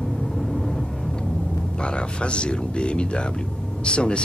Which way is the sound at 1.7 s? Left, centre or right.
Left.